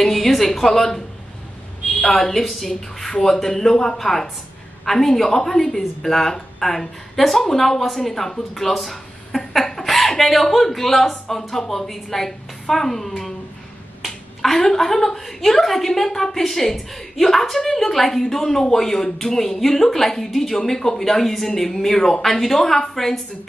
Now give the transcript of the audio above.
Then you use a colored lipstick for the lower part. I mean, your upper lip is black, and then some will now worsen it and put gloss. Then they'll put gloss on top of it. Like, fam, I don't know. You look like a mental patient. You actually look like you don't know what you're doing. You look like you did your makeup without using a mirror, and you don't have friends to